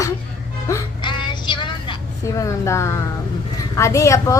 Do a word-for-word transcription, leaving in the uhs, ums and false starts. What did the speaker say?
ശിവനന്ദ. ശിവനന്ദ. അതെ, അപ്പോ.